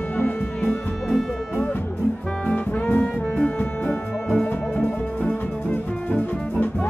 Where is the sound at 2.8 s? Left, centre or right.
Left.